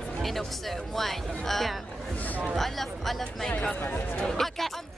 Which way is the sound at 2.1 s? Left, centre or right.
Left.